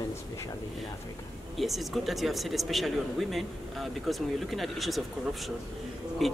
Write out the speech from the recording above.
Especially in Africa. Yes, it's good that you have said especially on women, because when we're looking at the issues of corruption, it